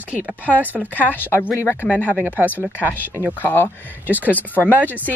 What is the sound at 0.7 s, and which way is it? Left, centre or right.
Speech, left.